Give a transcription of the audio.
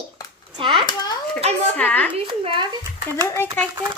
Tak. Ej, mor, Tak. kan de lyse mørke? Jeg ved ikke rigtigt.